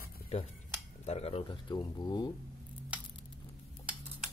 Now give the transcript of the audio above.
Udah, ntar kalau udah tumbuh.